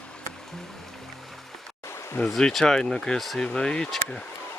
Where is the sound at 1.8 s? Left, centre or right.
Left.